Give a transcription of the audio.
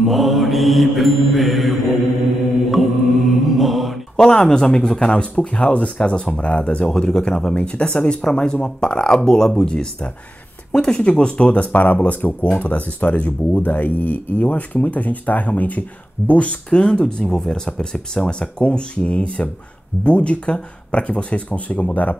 Olá, meus amigos do canal Spook Houses Casas Assombradas, é o Rodrigo aqui novamente, dessa vez para mais uma parábola budista. Muita gente gostou das parábolas que eu conto, das histórias de Buda, e eu acho que muita gente está realmente buscando desenvolver essa percepção, essa consciência búdica, para que vocês consigam mudar a